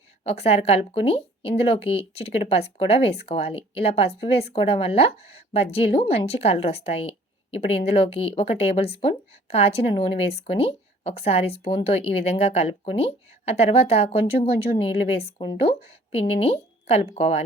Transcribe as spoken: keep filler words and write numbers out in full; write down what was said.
ఒకసారి కలుపుకుని ఇందులోకి చిటికెడు పసుపు కూడా వేసుకోవాలి. ఇలా పసుపు వేసుకోవడం వల్ల బజ్జీలు మంచి కలర్ వస్తాయి. ఇప్పుడు ఇందులోకి ఒక టేబుల్ స్పూన్ కాచిన నూనె వేసుకుని ఒకసారి స్పూన్తో ఈ విధంగా కలుపుకుని ఆ తర్వాత కొంచెం కొంచెం నీళ్లు వేసుకుంటూ పిండిని కలుపుకోవాలి.